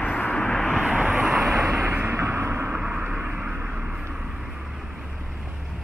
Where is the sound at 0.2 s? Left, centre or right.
Centre.